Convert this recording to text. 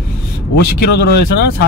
50km 도로에서는